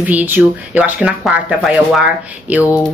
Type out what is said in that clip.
Vídeo, eu acho que na quarta vai ao ar. Eu